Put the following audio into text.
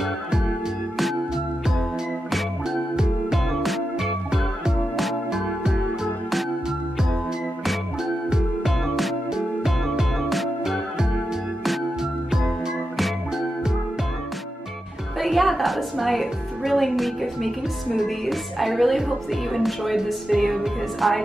But yeah, that was my thrilling week of making smoothies. I really hope that you enjoyed this video because I